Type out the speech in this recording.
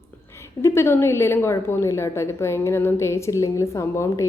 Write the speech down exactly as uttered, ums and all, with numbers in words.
ഇതിപ്പോൾ ഇതൊന്നും ഇല്ലെങ്കിലും കുഴപ്പമൊന്നുമില്ല കേട്ടോ. ഇതിപ്പോൾ എങ്ങനെയൊന്നും തേച്ചില്ലെങ്കിലും സംഭവം.